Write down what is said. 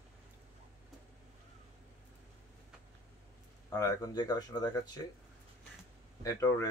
আর এখন যে কালেকশনটা দেখাচ্ছি এটাও।